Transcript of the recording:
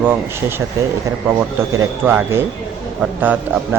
এবং সেই সাথে এখানে প্রবর্তকের একটু আগে, অর্থাৎ আপনার।